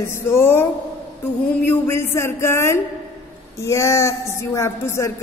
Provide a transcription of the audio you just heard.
So, to whom you will circle? Yes, you have to circle.